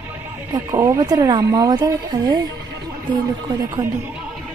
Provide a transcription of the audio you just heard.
ଏଇଟା କେଉଁ ଅବତାର? ରାମ ଅବତାର। ଆରେ, ଏ ଲୋକ ଦେଖନ୍ତୁ।